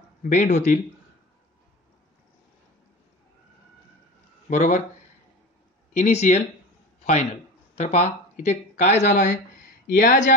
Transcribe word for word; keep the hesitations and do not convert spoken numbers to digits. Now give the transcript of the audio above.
Bend होतील, बरोबर, initial, final. तर पहा, इथे काय झालं आहे, या ज्या.